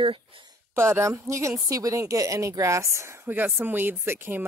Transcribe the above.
But you can see we didn't get any grass. We got some weeds that came